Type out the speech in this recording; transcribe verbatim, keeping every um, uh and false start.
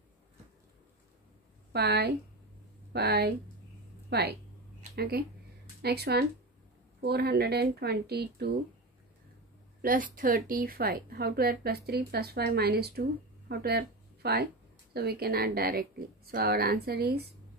five, five, five. Okay, next one, four hundred twenty-two plus thirty-five. How to add plus three plus five minus two? How to add five? So we can add directly. So our answer is